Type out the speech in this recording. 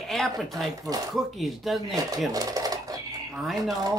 Appetite for cookies, doesn't it, Kittle? I know.